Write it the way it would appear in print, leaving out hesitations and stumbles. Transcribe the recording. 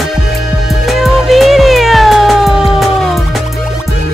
New video.